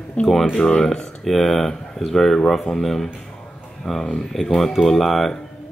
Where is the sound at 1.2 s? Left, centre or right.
Centre.